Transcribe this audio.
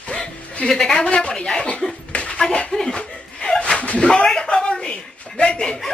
Si se te cae, voy a por ella, ¿eh? Ay, ay. ¡No vengas a por mí! ¡Vete!